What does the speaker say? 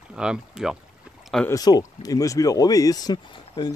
Ja. So, ich muss wieder runter essen.